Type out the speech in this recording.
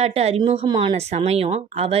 அறிமுகமான சமயம் அவர்.